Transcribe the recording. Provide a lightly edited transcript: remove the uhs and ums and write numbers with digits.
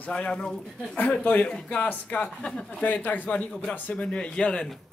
Za Janou, to je ukázka, to je takzvaný obraz, se jmenuje Jelen.